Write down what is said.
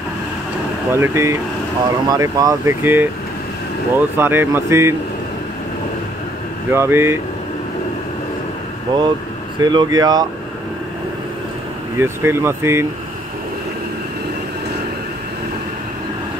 Quality. और हमारे पास देखिए बहुत सारे मशीन जो अभी बहुत सेल हो गया। ये स्टील मशीन।